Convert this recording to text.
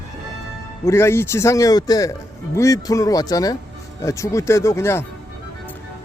우리가 이 지상에 올 때 무이푼으로 왔잖아요. 죽을 때도 그냥.